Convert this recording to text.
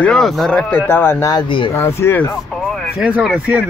No respetaba a nadie. Así es. 100 sobre 100.